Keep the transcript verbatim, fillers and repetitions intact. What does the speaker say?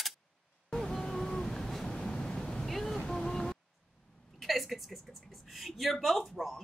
Guys, guys, guys, guys, guys. You're both wrong.